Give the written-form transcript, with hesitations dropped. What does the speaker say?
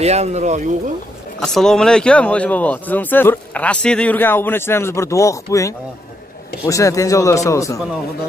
Realniroq yo'g'u. Assalomu alaykum, hoji bobo. Tuzukmisiz? Bir Rossiyada yurgan obunachilarimiz bir duo qilib qo'ying. O'shani tenjonlar sog' bo'lsin.